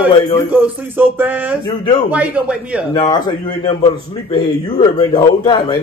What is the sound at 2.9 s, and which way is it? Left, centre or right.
A man's voice, centre.